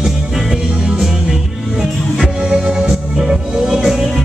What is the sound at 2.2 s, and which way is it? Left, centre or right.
Music, centre.